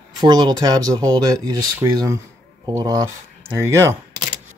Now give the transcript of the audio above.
Four little tabs that hold it. You just squeeze them, pull it off. There you go.